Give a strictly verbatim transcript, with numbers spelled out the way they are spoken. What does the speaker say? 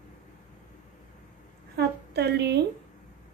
হাততালি।